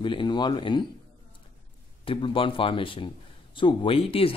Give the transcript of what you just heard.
Will involve in triple bond formation. So why it is